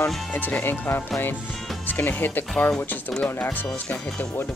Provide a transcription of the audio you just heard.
Into the inclined plane. It's going to hit the car, which is the wheel and axle. It's going to hit the wood.